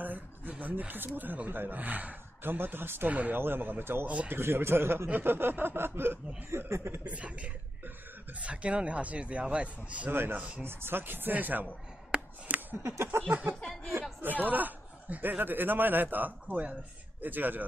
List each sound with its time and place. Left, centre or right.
0.0 s speech: right
3.1 s a man's voice: right
3.3 s speech: right
6.7 s a sound: right
7.1 s a man's voice: right
10.1 s speech: right
12.1 s a sound: centre
12.7 s a sound: right
13.3 s a man's voice: right